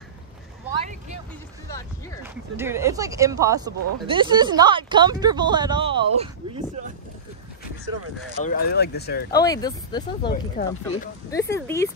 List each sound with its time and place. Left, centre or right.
2.2 s speech: centre
8.5 s speech: left
9.3 s speech: centre
10.6 s speech: left
11.2 s speech: centre